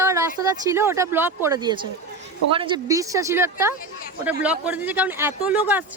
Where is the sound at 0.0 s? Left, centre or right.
Centre.